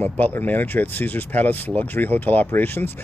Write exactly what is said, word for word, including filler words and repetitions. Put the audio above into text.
A butler manager at Caesars Palace Luxury Hotel Operations.